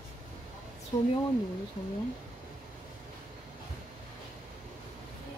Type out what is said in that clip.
소명은 누구죠? 소명?